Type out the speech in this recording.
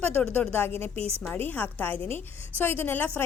ದೊಡ್ಡ ದೊಡ್ಡದಾಗಿನೇ ಪೀಸ್ ಮಾಡಿ ಹಾಕ್ತಾ ಇದ್ದೀನಿ. ಸೊ ಇದನ್ನೆಲ್ಲ ಫ್ರೈ.